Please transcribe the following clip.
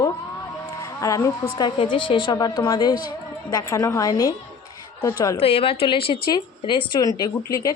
আর আমি ফুচকা খেয়েছি, সেসব আর তোমাদের দেখানো হয়নি। তো চলো, তো এবার চলে এসেছি রেস্টুরেন্টে গুটলিকে।